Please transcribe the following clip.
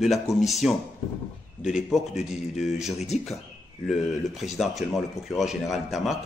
De la commission de l'époque de juridique, le président actuellement, le procureur général Ntamack,